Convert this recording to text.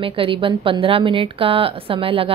में करीबन 15 मिनट का समय लगा।